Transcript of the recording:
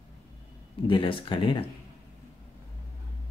De la escalera.